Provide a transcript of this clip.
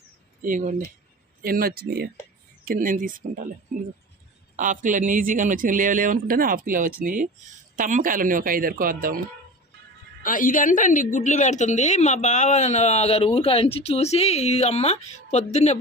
ఇదిగోండి ఎన్ని వచ్చినాయి కింద నేను తీసుకుంటాను. ఇదిగో హాఫ్ కిలో ఈజీగానే వచ్చినాయి. లేవు లేవు అనుకుంటేనే హాఫ్ కిలో వచ్చినాయి. తమ్మకాయలు ఉన్నాయి ఒక 5-6 కోద్దాం. ఇదంటండి గుడ్లు పెడుతుంది. మా బావ గారు ఊరికా నుంచి చూసి ఇది అమ్మ పొద్దున్నే.